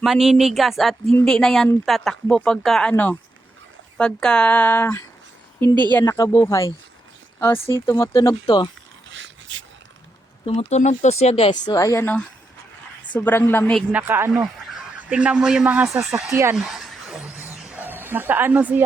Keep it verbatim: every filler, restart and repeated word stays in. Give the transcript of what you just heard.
Maninigas at hindi na yan tatakbo pagka ano, pagka hindi yan nakabuhay. O see, tumutunog to. Tumutunog to siya, guys. So ayan oh. Sobrang lamig, nakaano. Tingnan mo yung mga sasakyan. Nakaano siya.